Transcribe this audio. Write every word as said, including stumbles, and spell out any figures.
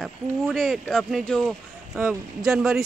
पूरे अपने जो जनवरी।